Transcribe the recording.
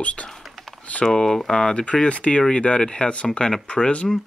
So the previous theory that it had some kind of prism.